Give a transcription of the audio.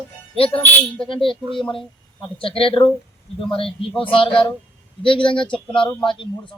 వేతనం ఇంతకంటే ఎక్కువ ఇవ్వమని అటు సెక్రటరు ఇటు మరి డిపో సార్ గారు ఇదే విధంగా చెప్తున్నారు. మాకు 3